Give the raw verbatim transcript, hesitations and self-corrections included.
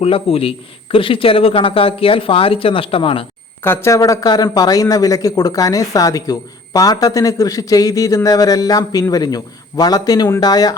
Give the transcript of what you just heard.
കൂലി. കൃഷി ചെലവ് കണക്കാക്കിയാൽ ഭാരിച്ച നഷ്ടമാണ്. കച്ചവടക്കാരൻ പറയുന്ന വിലയ്ക്ക് കൊടുക്കാനേ സാധിക്കൂ. പാട്ടത്തിന് കൃഷി ചെയ്തിരുന്നവരെല്ലാം പിൻവലിഞ്ഞു. വളത്തിന് ഉണ്ടായ.